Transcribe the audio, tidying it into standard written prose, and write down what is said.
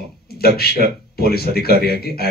ದಕ್ಷ police ಅಧಿಕಾರಿಯಾಗಿ.